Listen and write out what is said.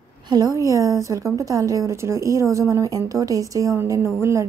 Hello yes, welcome to Talirevu Ruchulu. ఈరోజు మనం ఎంతో టేస్టీగా ఉండే నువ్వుల లడ్డు.